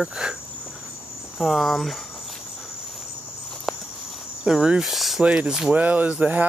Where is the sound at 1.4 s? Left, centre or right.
Centre.